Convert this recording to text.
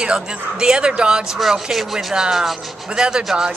The other dogs were okay with other dogs.